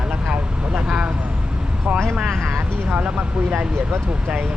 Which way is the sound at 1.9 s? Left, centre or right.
Right.